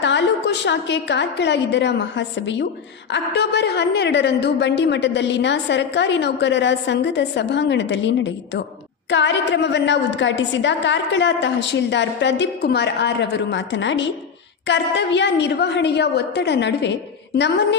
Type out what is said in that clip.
ತಾಲೂಕು ಶಾಖೆ ಕಾರ್ಕಳ ಇದರ ಮಹಾಸಭೆಯು ಅಕ್ಟೋಬರ್ 12ರಂದು ಬಂಡಿಮಠದಲ್ಲಿನ ಸರ್ಕಾರಿ ನೌಕರರ ಸಂಘದ ಸಭಾಂಗಣದಲ್ಲಿ ನಡೆಯಿತು. ಕಾರ್ಯಕ್ರಮವನ್ನು ಉದ್ಘಾಟಿಸಿದ ಕಾರ್ಕಳ ತಹಶೀಲ್ದಾರ್ ಪ್ರದೀಪ್ ಕುಮಾರ್ ಆರ್ ರವರು ಮಾತನಾಡಿ, ಕರ್ತವ್ಯ ನಿರ್ವಹಣೆಯ ಒತ್ತಡ ನಡುವೆ ನಮ್ಮನ್ನೇ